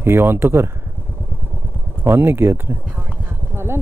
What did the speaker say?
ये ऑन तो कर, ऑन नहीं किया तूने।